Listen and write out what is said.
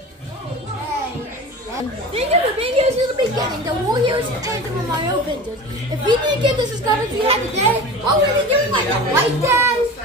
Think of the big heroes in the beginning, the war heroes and the Mario Adventures. If we didn't get the subscribers we have today, what would we be doing right now? Right, Dad?